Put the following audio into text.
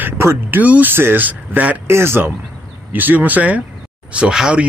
Produces that ism. You see what I'm saying? So how do you